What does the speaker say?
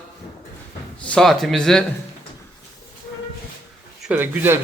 Saatimizi şöyle güzel bir